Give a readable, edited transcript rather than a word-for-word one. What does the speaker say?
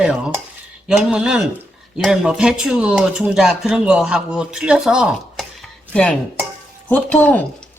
열무는 이런 뭐 배추 종자 그런 거 하고 틀려서 그냥 보통.